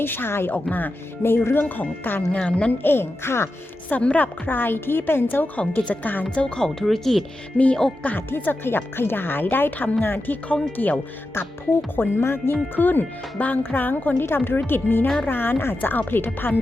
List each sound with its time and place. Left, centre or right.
0.0 s speech: left
1.6 s speech: left
2.8 s speech: left
3.8 s speech: left
5.5 s speech: left
6.2 s speech: centre
7.6 s speech: left
11.9 s speech: left